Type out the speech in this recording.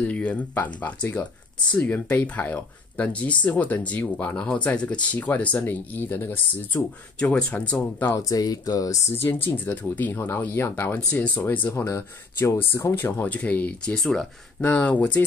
元版吧，这个次元杯牌哦，等级4或等级5吧，然后在这个奇怪的森林1的那个石柱就会传送到这一个时间静止的土地哈，然后一样打完次元守卫之后呢，就时空球哈就可以结束了。那我这。